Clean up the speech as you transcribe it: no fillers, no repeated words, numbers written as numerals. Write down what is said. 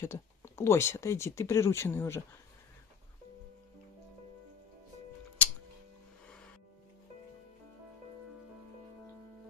Это. Лось, отойди, ты прирученный уже.